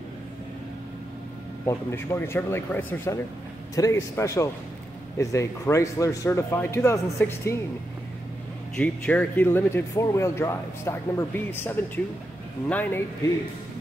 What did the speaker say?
Welcome to Sheboygan Chevrolet Chrysler Center. Today's special is a Chrysler certified 2016 Jeep Cherokee Limited four-wheel drive, stock number B7298P.